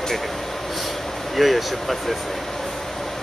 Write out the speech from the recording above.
いよいよ出発ですね。